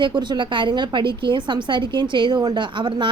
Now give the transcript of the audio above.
കുറിച്ചുള്ള കാര്യങ്ങൾ പഠിക്കുകയും സംസാരിക്കുകയും ചെയ്തുകൊണ്ട് അവർ.